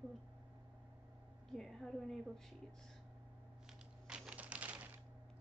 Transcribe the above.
Yeah, how to enable cheats.